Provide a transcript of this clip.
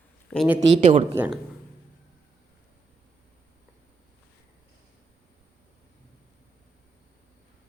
അതിന് തീറ്റ കൊടുക്കുകയാണ്.